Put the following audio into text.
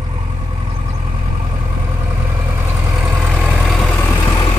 (no speech)